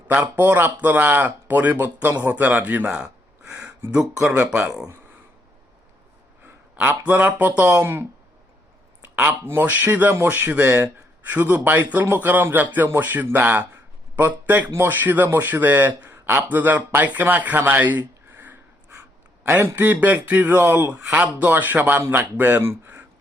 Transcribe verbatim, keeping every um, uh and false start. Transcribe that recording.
তারপর আপনারা পরিবর্তন হতে রাজি না, দুঃখের ব্যাপার। আপনারা প্রথম আপ মসজিদে মসজিদে, শুধু বাইতুল মোকাররম জাতীয় মসজিদ না, প্রত্যেক মসজিদে মসজিদে আপনাদের পায়খানা খানায় অ্যান্টিব্যাকটেরিয়াল হাত ধোয়ার সাবান রাখবেন।